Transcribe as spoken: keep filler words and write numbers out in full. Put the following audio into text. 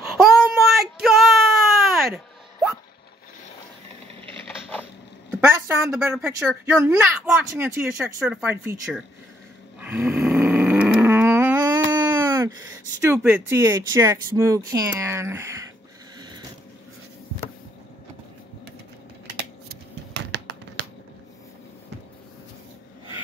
Oh my god! What? The best sound, the better picture. You're not watching a T H X certified feature. Stupid T H X Moocan.